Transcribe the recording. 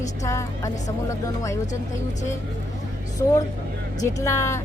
પ્રતિષ્ઠા અને સમૂહ લગ્નનું આયોજન થયું છે. 16 જેટલા.